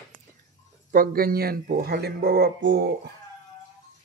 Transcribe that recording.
Pag ganyan po, halimbawa po,